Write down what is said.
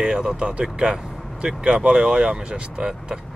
Ja tykkään paljon ajamisesta, että.